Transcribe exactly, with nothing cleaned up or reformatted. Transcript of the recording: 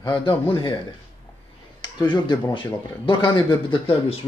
هذا منهي عليه، toujours débrancher la prise. دوك راني بدلت له.